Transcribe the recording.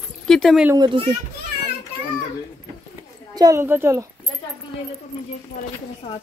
कितने मिलूंगे तुसी? चलो तो चलो।